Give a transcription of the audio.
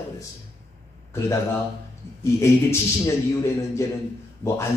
그랬어요. 그러다가 이 AD 70년 이후에는 이제는 뭐 안.